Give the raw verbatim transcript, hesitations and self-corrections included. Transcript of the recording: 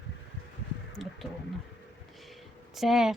Ото воно. Це.